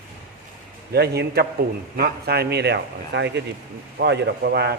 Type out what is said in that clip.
เหลือหินกับปูนเนาะทรายมีแล้วทรายคือสิพ่ออยู่ดอกเพราะว่า